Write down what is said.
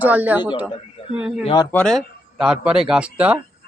জল দেওয়া হতো। দেওয়ার পরে তারপরে গাছটা।